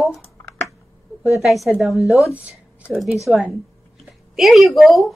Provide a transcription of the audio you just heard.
Punta tayo sa downloads. So, this one. There you go.